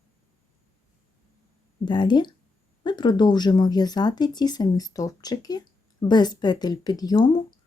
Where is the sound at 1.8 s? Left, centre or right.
Centre.